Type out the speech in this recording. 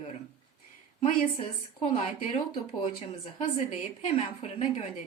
Mayasız, kolay dereotlu poğaçamızı hazırlayıp hemen fırına gönderelim.